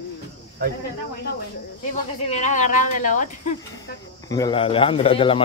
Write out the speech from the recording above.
Ay. Sí, porque si hubieras agarrado de la otra. De la Alejandra, de la.